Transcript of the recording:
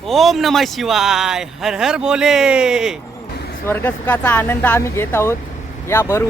ओम नमः शिवाय, हर हर बोले. स्वर्गसुखाचा आनंद आम्ही घेत आहोत या भर.